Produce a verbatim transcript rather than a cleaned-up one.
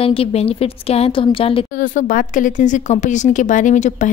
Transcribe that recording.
इनकी बेनिफिट्स क्या हैं तो हम जान लेते हैं। तो दोस्तों बात कर लेते हैं इसकी कॉम्पोजिशन के बारे में। जो पहला